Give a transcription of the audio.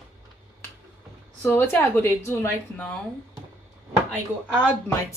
So what I go dey do right now, I go add my